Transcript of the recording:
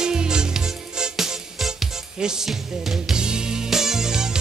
E si perdí.